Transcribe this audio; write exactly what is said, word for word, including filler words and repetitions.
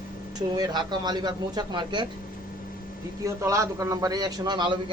শোরুমে ঢাকা মালিবাগ মৌচাক মার্কেট, দ্বিতীয় তলা, দোকান নম্বর একশো নয়, মালবিকা।